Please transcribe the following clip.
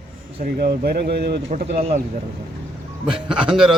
Sir, ಈಗ ಅವ್ರು ಬಹಿರಂಗ ಇದು ಪ್ರೋಟೋಕಾಲ್ ಅಲ್ಲ ಅಂತಿದ್ದಾರೆ ಸರ್. ಹಂಗಾರೆ.